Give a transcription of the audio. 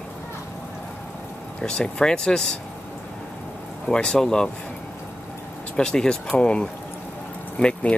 There's St. Francis, who I so love, especially his poem, Make Me a